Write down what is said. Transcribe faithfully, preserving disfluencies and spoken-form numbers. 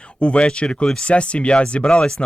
Увечері, коли вся сім'я зібралась на